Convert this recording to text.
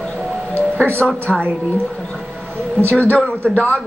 They're so tidy. And she was doing it with the dog.